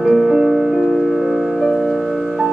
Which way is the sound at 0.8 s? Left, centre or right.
Centre.